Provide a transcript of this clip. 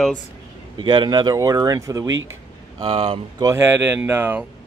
We got another order in for the week. Go ahead and